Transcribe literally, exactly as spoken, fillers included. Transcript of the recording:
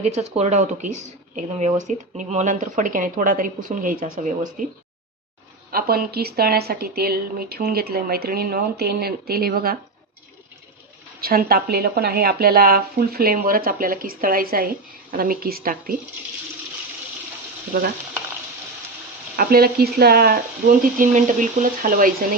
लगेचच कोरडा होतो किस एकदम व्यवस्थित आणि मग नंतर फडक्याने थोडा तरी पुसून घ्यायचा असं व्यवस्थित. आपण किस तळण्यासाठी तेल मी ठेवून घेतलं आहे मैत्रिणींनो. तेल तेल हे बघा छान तापलेलं पण आहे. आपल्याला फुल फ्लेमवरच आपल्याला किस तळायचं आहे. आता मी किस टाकते. हे बघा, आपल्याला किसला दोन ते तीन मिनटं बिलकुलच हलवायचं नाही.